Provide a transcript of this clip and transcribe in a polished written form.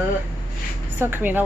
So Karina